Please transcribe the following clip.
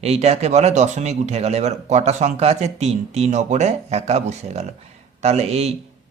এইটাকে বলে দশমিক উঠে গেল। এবার কটা সংখ্যা আছে? 3, 3 ওপরে একা বসে গেল। তাহলে এই